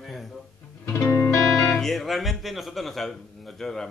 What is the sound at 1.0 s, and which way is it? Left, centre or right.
Music, left.